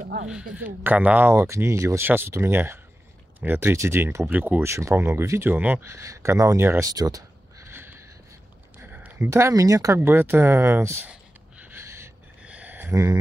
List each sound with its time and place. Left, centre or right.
0.0 s speech: right
0.6 s speech: centre
8.7 s a sound: centre